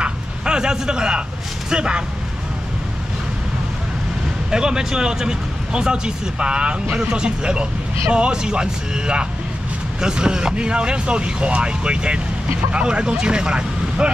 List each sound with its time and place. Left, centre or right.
0.0 s a sound: centre
1.7 s speech: centre
4.5 s speech: centre